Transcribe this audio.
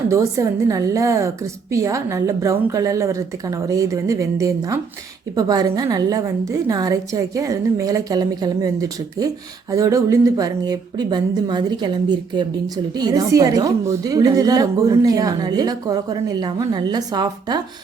தோசை வந்து நல்லா கிறிஸ்பியாக நல்லா ப்ரௌன் கலரில் வர்றதுக்கான ஒரே இது வந்து வெந்தயம் தான். இப்போ பாருங்கள், நல்லா வந்து நான் அரைச்ச அரைக்க அது வந்து மேலே கிளம்பி கிளம்பி வந்துட்டுருக்கு. அதோட உளுந்து பாருங்கள் எப்படி பந்து மாதிரி கிளம்பியிருக்கு அப்படின்னு சொல்லிட்டு. அரிசி அரைக்கும் போது உளுந்து தான் ரொம்ப உருண்டையாக நல்லா கொர கொரன்னு இல்லாமல் நல்லா சாஃப்டாக.